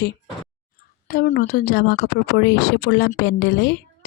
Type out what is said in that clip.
তারপর নতুন জামা কাপড় পরে এসে পড়লাম প্যান্ডেলে।